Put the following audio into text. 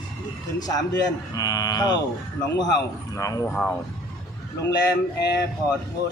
ถึง 3 เดือน เข้าหนองงูเห่า หนองงูเห่า โรงแรมแอร์พอร์ตโฮ